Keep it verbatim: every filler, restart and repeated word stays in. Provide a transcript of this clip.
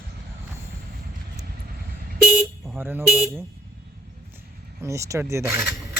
হরেনও বাজে। আমি স্টার্ট দিয়ে দেখাই।